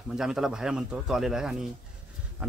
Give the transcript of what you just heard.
म्हणजे आम्ही त्याला भाया म्हणतो, तो आलेला आहे आणि.